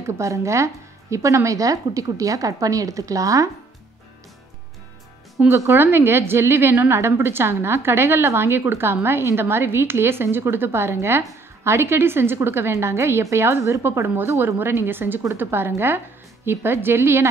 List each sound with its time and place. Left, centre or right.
0.0 s a woman's voice: right
5.5 s a woman's voice: right